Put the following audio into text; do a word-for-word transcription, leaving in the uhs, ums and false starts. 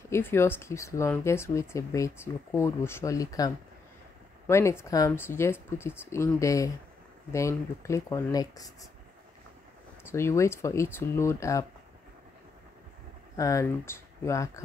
If yours keeps long, just wait a bit, your code will surely come. When it comes, you just put it in there, then you click on next. So you wait for it to load up and your account.